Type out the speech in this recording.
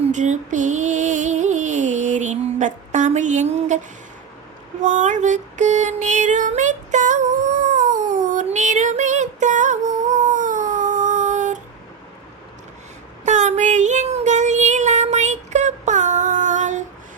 பேர். இன்பத் தமிழ் எங்கள் வாழ்வுக்கு நிருமித்த ஊர், நிருமித்த ஊர். தமிழ் எங்கள் இளமைக்கு பால்.